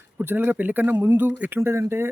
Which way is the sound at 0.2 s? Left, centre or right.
Right.